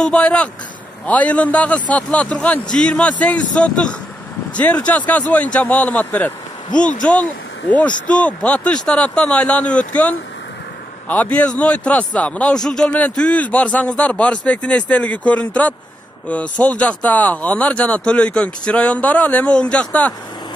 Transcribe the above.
Байрак айылындагы сатыла турган 28 сотук жер участкасы боюнча маалымат берет. Бул жол Ошту батыш тараптан айланып өткөн объездной трасса. Мына ушул жол менен түз барсаңыздар, Барысбектин эстелиги көрүнүп турат. Сол жакта Анар жана Төлөйкөн кичи райондору, ал эми оң жакта.